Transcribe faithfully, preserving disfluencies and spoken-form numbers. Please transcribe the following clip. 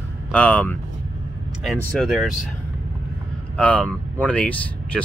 Um, and so there's um, one of these just.